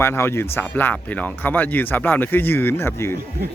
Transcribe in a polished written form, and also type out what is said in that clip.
บ้านเฮายืนสาบลาบพี่น้องคำว่ายืนสาบลาบเนี่ยคือยืนครับยืน